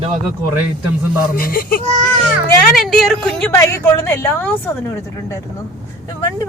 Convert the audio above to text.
വക കുറെ ഐറ്റംസ് ഉണ്ടായിരുന്നു. ഞാൻ എന്റെ ഈ ഒരു കുഞ്ഞു ബാഗിൽ കൊള്ളുന്ന എല്ലാ സാധനവും എടുത്തിട്ടുണ്ടായിരുന്നു. വണ്ടി.